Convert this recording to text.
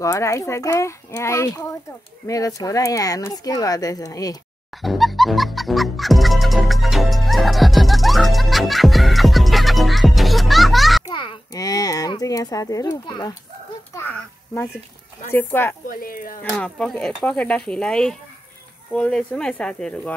घर आइसके। यहाँ मेरो छोरा यहाँ हेर्नुहोस् के गर्दैछ। ए हामी चाहिँ यहाँ साथीहरू ल मासु चेकुवा पखेटा फिलाई पोल्दैछौँ है साथीहरू। घर।